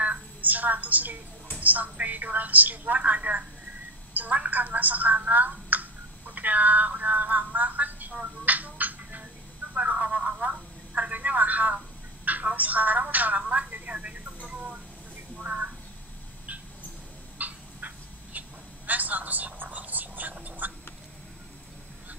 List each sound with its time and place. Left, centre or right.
0.0 s a woman's voice: right
9.8 s telephone: right
14.5 s chicken: right
15.3 s a sound: right
17.4 s dog: right
18.9 s whispering: right